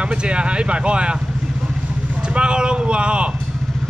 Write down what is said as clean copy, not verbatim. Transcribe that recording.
人欲食啊？100块啊，100块拢有啊吼。